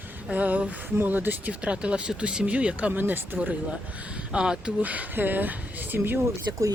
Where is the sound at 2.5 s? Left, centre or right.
Right.